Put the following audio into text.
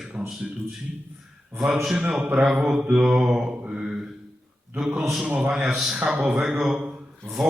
W Konstytucji. Walczymy o prawo do konsumowania schabowego.